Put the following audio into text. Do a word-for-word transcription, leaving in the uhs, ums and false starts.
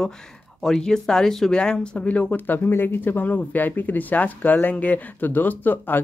और ये सारी सुविधाएं हम सभी लोगों को तभी मिलेगी जब हम लोग V I P के रिचार्ज कर लेंगे। तो दोस्तों।